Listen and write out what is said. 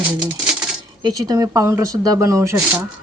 याची तुम्ही पावडरसुद्धा बनवू शकता.